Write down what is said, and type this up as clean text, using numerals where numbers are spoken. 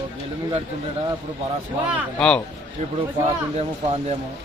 గెలుము కడుతుంటాడా ఇప్పుడు బరాస్. ఇప్పుడు పాకుందేమో పాందేమో.